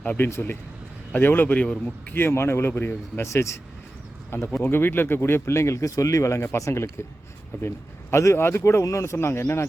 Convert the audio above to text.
அப்படின்னு சொல்லி. அது எவ்வளோ பெரிய ஒரு முக்கியமான, எவ்வளோ பெரிய மெசேஜ். அந்த உங்கள் வீட்டில் இருக்கக்கூடிய பிள்ளைங்களுக்கு சொல்லி வளங்க பசங்களுக்கு அப்படின்னு. அது கூட இன்னொன்று சொன்னாங்க. என்னென்னா.